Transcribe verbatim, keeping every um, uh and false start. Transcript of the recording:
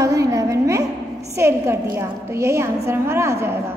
Eleven में cell कर दिया। तो यही आंसर हमारा आ जाएगा।